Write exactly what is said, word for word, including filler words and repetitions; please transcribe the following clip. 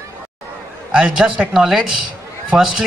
I'll just acknowledge firstly.